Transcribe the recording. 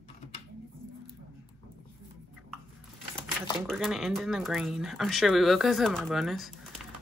I think we're gonna end in the green. I'm sure we will because of my bonus.